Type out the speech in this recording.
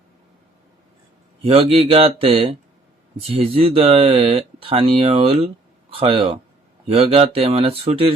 হিয়গিগাতে জেজুদয়ে থানিয়উল ক্ষয়। হিয়গাতে মানে ছুটির।